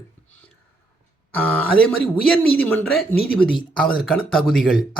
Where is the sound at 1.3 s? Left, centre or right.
Centre.